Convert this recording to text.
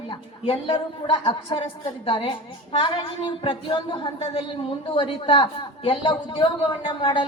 ಎಲ್ಲರೂ ಕೂಡ ಅಕ್ಷರಸ್ಥರಿದ್ದಾರೆ. ಹಾಗಾಗಿ ನೀವು ಪ್ರತಿಯೊಂದು ಹಂತದಲ್ಲಿ ಮುಂದುವರಿತಾ ಎಲ್ಲ ಉದ್ಯೋಗವನ್ನ ಮಾಡಲು.